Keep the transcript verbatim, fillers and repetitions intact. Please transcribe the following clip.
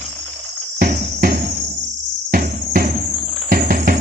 (no speech)